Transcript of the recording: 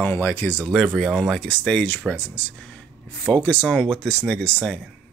I don't like his delivery. I don't like his stage presence. Focus on what this nigga's saying.